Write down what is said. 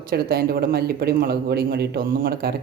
കുറച്ചെടുത്ത് അതിന്റെ കൂടെ മല്ലിപ്പൊടിയും മുളക് പൊടിയും കൂടി ഇട്ട് ഒന്നും കൂടെ.